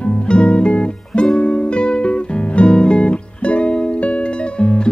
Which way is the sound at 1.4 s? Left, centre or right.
Left.